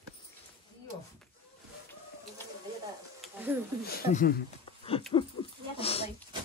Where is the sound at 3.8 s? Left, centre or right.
Left.